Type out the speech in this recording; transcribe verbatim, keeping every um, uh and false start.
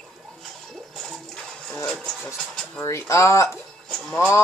Uh, just hurry up. Come on.